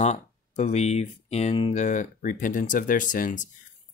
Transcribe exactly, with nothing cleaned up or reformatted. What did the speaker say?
Not believe in the repentance of their sins.